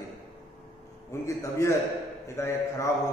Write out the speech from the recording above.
उनकी तबीयत एकाएक खराब हो।